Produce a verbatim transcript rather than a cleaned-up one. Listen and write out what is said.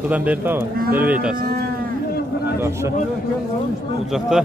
Алтыдан берип атабы? Бербей атасыз. Жакшы. Бул жакта.